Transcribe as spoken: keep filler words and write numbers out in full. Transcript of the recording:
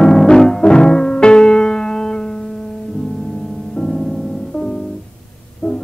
(no speech)